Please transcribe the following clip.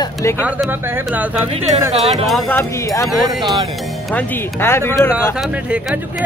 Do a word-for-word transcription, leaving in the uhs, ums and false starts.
لیکن ہر دفعہ پیسے بلال صاحب نہیں دے سکدے۔ بلال صاحب کی ایہہ مور۔ ہاں جی، ایہہ ویڈیو بلال صاحب نے ٹھیکہ چکیا۔